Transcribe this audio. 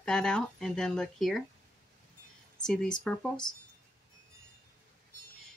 That out, and then look here. See these purples?